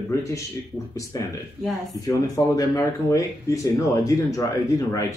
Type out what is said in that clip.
British standard. Yes. If you want to follow the American way, you say, no, I didn't write.